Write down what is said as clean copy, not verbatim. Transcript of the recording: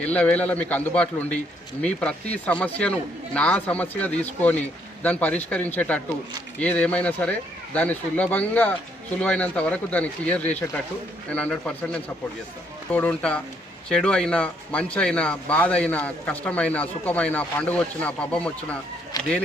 ఎల్లవేళలా మీకు అందుబాటులో ఉండి మీ ప్రతి సమస్యను నా సమస్యగా తీసుకొని దాన్ని పరిష్కరించేటట్టు, ఏదేమైనా సరే దాన్ని సులభంగా సులువైనంత వరకు దాన్ని క్లియర్ చేసేటట్టు నేను 100% నేను సపోర్ట్ చేస్తాను. తోడుంటా, చెడు అయినా మంచి అయినా బాధ అయినా కష్టమైనా సుఖమైనా పండుగ వచ్చినా పబ్బం వచ్చినా దేని.